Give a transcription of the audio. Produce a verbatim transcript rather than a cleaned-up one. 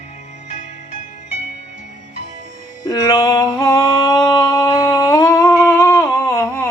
โล